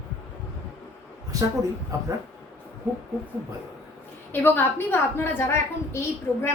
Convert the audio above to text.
আশা করি আপনার খুব খুব খুব ভালো হবে। এবং আপনি বা আপনারা যারা এখন এই প্রোগ্রাম।